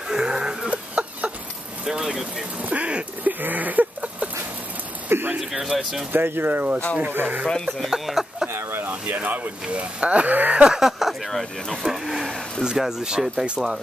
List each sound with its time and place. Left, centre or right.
0.1 s a sound: centre
2.6 s speech: right
3.3 s a sound: right
5.4 s speech: centre
6.1 s speech: right
7.5 s speech: centre
7.9 s a sound: centre
8.5 s speech: right
10.6 s speech: centre
11.9 s speech: centre
12.3 s speech: centre
12.6 s speech: centre